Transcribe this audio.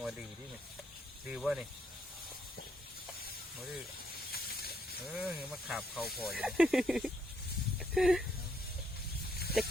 ว่าดื้อดินี่ ดื้อบ่นี่ บ่ดื้อ เออ มาขาบเขาพออยู่ จะ